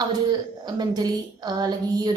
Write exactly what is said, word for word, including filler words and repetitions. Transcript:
അവർ mentally അല്ലെങ്കിൽ ഈ ഒരു.